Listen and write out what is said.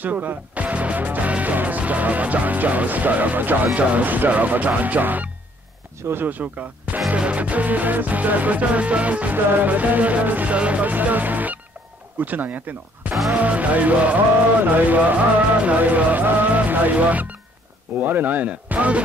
しょうか。少々しょうか。うち何やってんの？あーないわ、あーないわ、あーないわ、あーないわ。お、あれなんやねん。